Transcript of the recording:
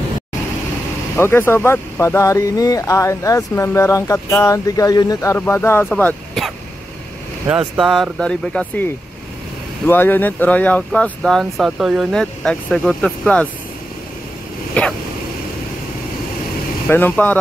Oke sobat, pada hari ini ANS memberangkatkan 3 unit armada sobat. Ya, start dari Bekasi, 2 unit Royal Class dan 1 unit Executive Class. Penumpang.